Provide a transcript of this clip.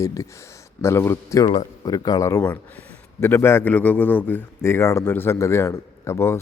നല്ല വൃത്തിയുള്ള ഒരു കളറുമാണ്. ഇതിന്റെ ബാക്കിലൊക്കെ നോക്ക്, ഈ കാണുന്നൊരു സംഗതിയാണ്. അപ്പോൾ.